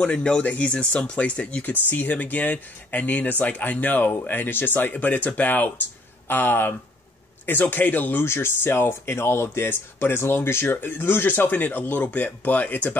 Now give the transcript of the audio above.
Want to know that he's in some place that you could see him again. And Nina's like, I know. And it's just like, but it's about, it's okay to lose yourself in all of this, but as long as you're lose yourself in it a little bit, but it's about